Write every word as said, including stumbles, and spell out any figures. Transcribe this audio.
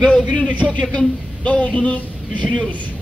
Ve o günün de çok yakında olduğunu düşünüyoruz.